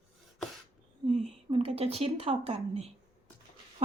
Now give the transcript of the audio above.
นี่มันก็จะชิ้นเท่ากันนี่